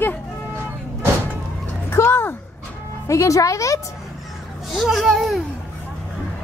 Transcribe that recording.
Cool. You can drive it? Yeah.